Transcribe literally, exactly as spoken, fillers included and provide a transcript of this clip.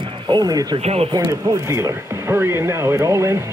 Only at your California Ford dealer. Hurry in now. It all ends.